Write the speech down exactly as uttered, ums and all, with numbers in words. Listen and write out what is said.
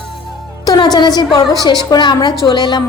তো নাচানাচির পর্ব শেষ করে আমরা চলে এলাম।